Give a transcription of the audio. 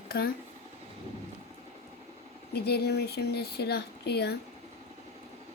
Gidelim şimdi silahçıya.